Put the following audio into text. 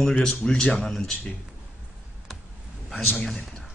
위해서 울지 않았는지 반성해야 됩니다.